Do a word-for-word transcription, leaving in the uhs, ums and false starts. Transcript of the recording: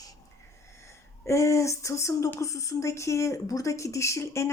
E, Tılsım dokuzlusundaki buradaki dişil